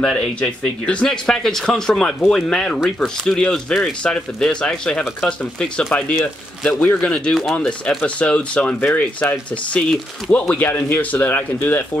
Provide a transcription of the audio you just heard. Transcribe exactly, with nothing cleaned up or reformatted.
That A J figure. This next package comes from my boy Mad Reaper Studios. Very excited for this. I actually have a custom fix-up idea that we are going to do on this episode, so I'm very excited to see what we got in here so that I can do that for